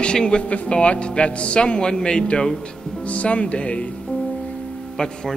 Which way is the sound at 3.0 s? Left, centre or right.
Left.